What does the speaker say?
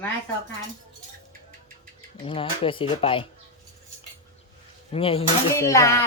มาสองคัน นะ เพื่อสิได้ไป เนี่ย มันลีลา